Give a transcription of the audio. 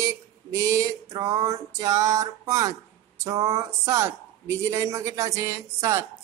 1, 2, 3, 4, 5, 6, 7. બીજી લાઈનમાં કેટલા છે? 7.